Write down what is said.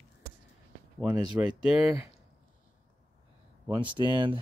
One is right there, one stand.